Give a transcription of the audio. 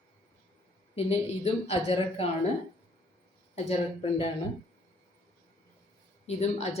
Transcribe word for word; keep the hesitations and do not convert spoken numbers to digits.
പിന്നെ ഇതും അജറക്കാണ്, അജറക് പ്രിന്റാണ്. ഇതും അജ.